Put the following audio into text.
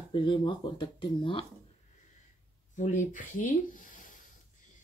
Appelez-moi, contactez-moi pour les prix.